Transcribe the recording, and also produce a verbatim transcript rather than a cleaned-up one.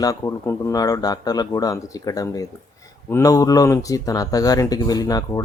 ఎలా కోలుకుంటున్నాడో డాక్టర్లకు కూడా అంతు చిక్కడం లేదు. ఉన్న ఊర్లో నుంచి తన అత్తగారింటికి వెళ్ళినా కూడా.